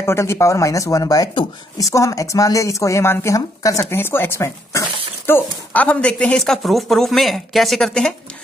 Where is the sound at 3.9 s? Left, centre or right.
Left.